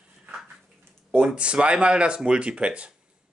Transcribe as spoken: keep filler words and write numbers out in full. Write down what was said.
Und zweimal das Multipad.